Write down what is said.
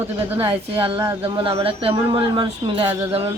প্রতিবেদনে আইছি, আল্লাহ যেমন আমার একটা এমন মনের মানুষ মিলে আছে যেমন।